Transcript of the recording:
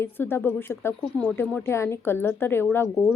सुद्धा बघू शकता, खूप मोठे मोठे आणि कलर तर एवढा गोड.